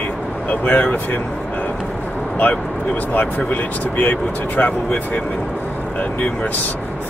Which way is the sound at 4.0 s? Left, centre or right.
Left.